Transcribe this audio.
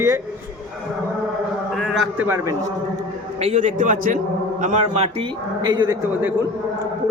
রাখতে পারবেন। এই যে দেখতে পাচ্ছেন আমার মাটি, এই যে দেখতে দেখুন।